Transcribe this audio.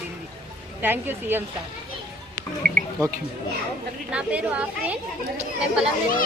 Thank you CM sir. Okay. నా పేరు ఆఫ్రీన్. మేము పలమనేరు.